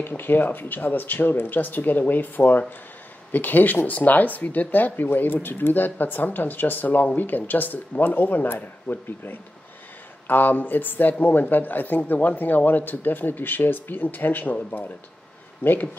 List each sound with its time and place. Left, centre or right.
0.0 s speech: left